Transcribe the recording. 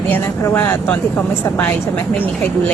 เนี่ยนะเพราะว่าตอนที่เขาไม่สบายใช่ไหมไม่มีใครดูแล